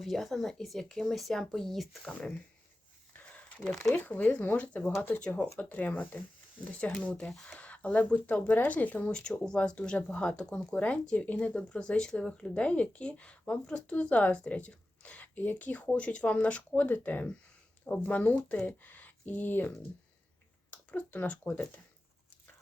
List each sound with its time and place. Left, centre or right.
0.0 s speech: centre
2.0 s speech: centre
3.1 s a sound: centre
3.6 s speech: centre
3.9 s speech: left